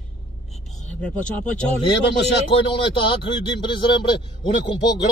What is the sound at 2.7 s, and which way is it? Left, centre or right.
Speech, left.